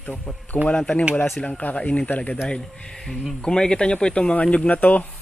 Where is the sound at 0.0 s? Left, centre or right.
Left.